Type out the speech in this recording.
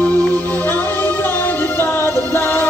I'm blinded by the light.